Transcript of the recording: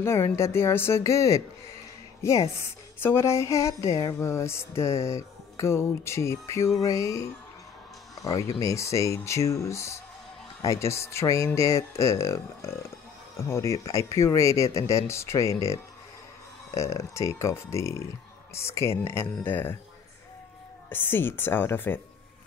Learned that they are so good. Yes, so what I had there was the goji puree, or you may say juice. I just strained it, I pureed it and then strained it, take off the skin and the seeds out of it.